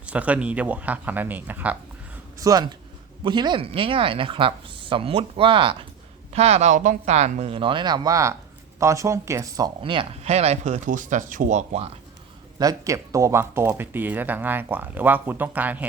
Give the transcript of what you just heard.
Circle นี้จะบวก5,000นั่นเองนะครับ ส่วน วิธีเล่นง่าย ๆนะครับ สมมุติว่า ถ้าเราต้องการมือเนาะแนะนำว่าตอนช่วงเกรด2เนี่ย ให้ ride เพอร์ทูสจะชัวร์กว่า แล้วเก็บตัวบางตัวไปตีจะง่ายกว่า หรือว่าคุณต้องการแห่